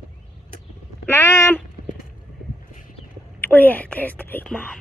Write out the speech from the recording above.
Mom! Oh yeah, there's the big mom.